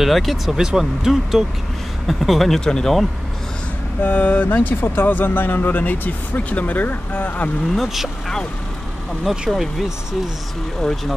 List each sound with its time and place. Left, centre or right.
0.0 s speech: centre
4.0 s speech: left
7.7 s speech: centre
9.5 s speech: centre
10.8 s speech: centre